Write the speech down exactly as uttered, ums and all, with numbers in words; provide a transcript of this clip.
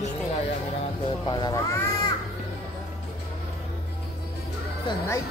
Mira, mira, mira, todo para la. It's a night.